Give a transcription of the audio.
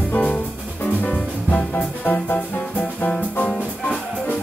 (no speech)